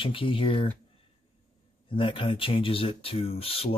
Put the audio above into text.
Key here, and that kind of changes it to slow.